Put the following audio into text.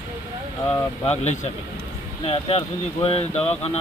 ભાગ લઈ શકે. અને અત્યાર સુધી કોઈ દવાખાના.